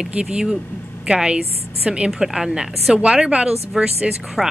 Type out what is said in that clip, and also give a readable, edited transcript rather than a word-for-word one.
Give you guys some input on that. So water bottles versus